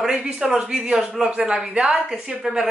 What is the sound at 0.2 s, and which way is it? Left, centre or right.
Speech, centre.